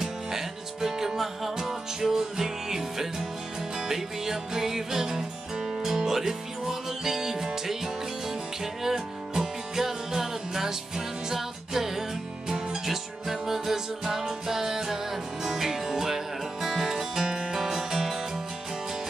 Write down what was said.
And it's breaking my heart you're leaving. Baby, I'm grieving. But if you wanna leave, take good care. Hope you got a lot of nice friends out there. Just remember there's a lot of bad and beware.